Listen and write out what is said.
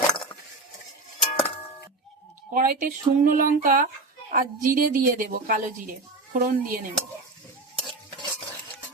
কড়াইতে শুকনো লঙ্কা আর জিরে দিয়ে দেব, কালো জিরে ফোড়ন দিয়ে নেব।